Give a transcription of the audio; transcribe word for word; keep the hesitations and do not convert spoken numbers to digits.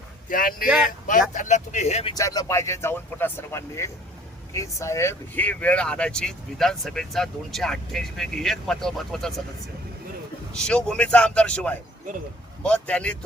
त्यांनी मग त्यांना तुम्ही हे विचारलं पाहिजे जाऊन पुन्हा सर्वांनी की साहेब, ही वेळ आणायची विधानसभेचा दोनशे अठ्ठ्याऐंशी पैकी एक महत्व महत्वाचा सदस्य, शिवभूमीचा आमदार शिवाय. बरोबर. मग त्यांनी.